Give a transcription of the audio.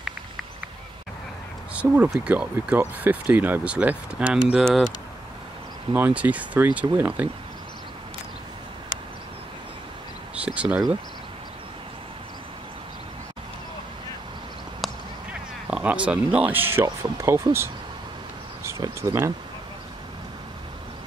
So what have we got? We've got 15 overs left and 93 to win, I think. 6 and over. Oh, that's a nice shot from Polfus. Straight to the man.